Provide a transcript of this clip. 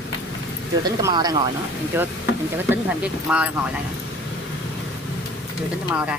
Chưa tính cái mo ra ngoài nữa, em chưa có tính thêm cái cục mo ra ngoài đây nữa, chưa tính cái mo ra.